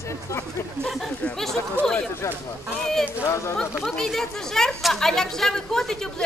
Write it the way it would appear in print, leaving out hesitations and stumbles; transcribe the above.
Ми шуткуємо. І поки йде це жертва, а як вже виходить обличчя.